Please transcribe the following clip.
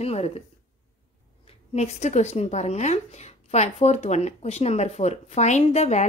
வருது. Next question பாருங்க. Fourth one, question number 4. Find the value.